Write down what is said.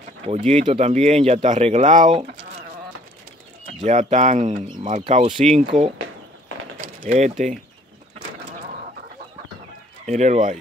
Pollito también ya está arreglado. Ya están marcados 5. Este. Mírenlo ahí.